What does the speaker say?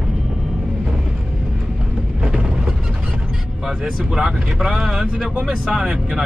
Fazer esse buraco aqui pra antes de eu começar, né? Porque não